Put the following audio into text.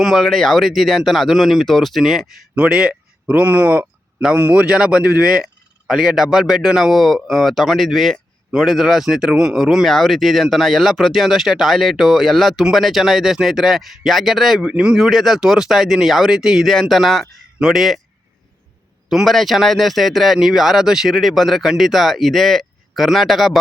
Room ಒಳಗಡೆ ಯಾವ ರೀತಿ ಇದೆ ಅಂತ ನಾನು ಅದನ್ನು ನಿಮಗೆ ತೋರಿಸ್ತೀನಿ ನೋಡಿ. ರೂಮು ನಾವು ಮೂರು ಜನ ಬಂದಿದ್ವಿ. ಅಲ್ಲಿಗೆ ಡಬಲ್ ಬೆಡ್ಡು ನಾವು ತಗೊಂಡಿದ್ವಿ. ನೋಡಿದ್ರಲ್ಲ ಸ್ನೇಹಿತರೆ, ರೂಮ್ ಯಾವ ರೀತಿ ಇದೆ ಅಂತ. ಎಲ್ಲ ಪ್ರತಿಯೊಂದಷ್ಟೇ ಟಾಯ್ಲೆಟು ಎಲ್ಲ ತುಂಬಾ ಚೆನ್ನಾಗಿದೆ ಸ್ನೇಹಿತರೆ. ಯಾಕೆಂದರೆ ನಿಮ್ಗೆ ವಿಡಿಯೋದಲ್ಲಿ ತೋರಿಸ್ತಾ ಇದ್ದೀನಿ ಯಾವ ರೀತಿ ಇದೆ ಅಂತನ. ನೋಡಿ, ತುಂಬಾ ಚೆನ್ನಾಗಿದೆ ಸ್ನೇಹಿತರೆ. ನೀವು ಯಾರಾದರೂ ಶಿರಡಿ ಬಂದರೆ ಖಂಡಿತ ಇದೇ ಕರ್ನಾಟಕ.